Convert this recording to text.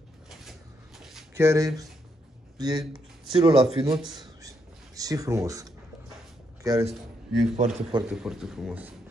Chiar e stilul ăla finuț și frumos. Chiar e foarte, foarte, foarte frumos.